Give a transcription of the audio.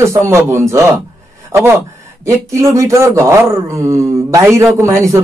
सम्भव हुन्छ। अब 1 किलोमिटर घर बाहिरको मानिसहरू।